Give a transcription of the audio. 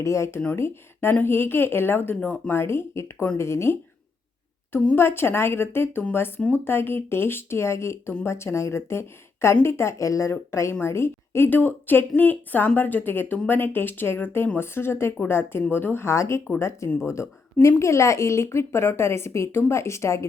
Ready ಆಯಿತು ನೋಡಿ. ನಾನು ಹೀಗೆ ಎಲ್ಲವುದನ್ನು ಮಾಡಿ ಇಟ್ಕೊಂಡಿದ್ದೀನಿ. ತುಂಬ ಚೆನ್ನಾಗಿರುತ್ತೆ, ತುಂಬ ಸ್ಮೂತಾಗಿ ಟೇಸ್ಟಿಯಾಗಿ ತುಂಬ ಚೆನ್ನಾಗಿರುತ್ತೆ. ಖಂಡಿತ ಎಲ್ಲರೂ ಟ್ರೈ ಮಾಡಿ. ಇದು ಚಟ್ನಿ ಸಾಂಬಾರು ಜೊತೆಗೆ ತುಂಬಾ ಟೇಸ್ಟಿಯಾಗಿರುತ್ತೆ. ಮೊಸರು ಜೊತೆ ಕೂಡ ತಿನ್ಬೋದು, ಹಾಗೆ ಕೂಡ ತಿನ್ಬೋದು. ನಿಮಗೆಲ್ಲ ಈ ಲಿಕ್ವಿಡ್ ಪರೋಟ ರೆಸಿಪಿ ತುಂಬ ಇಷ್ಟ ಆಗಿದೆ.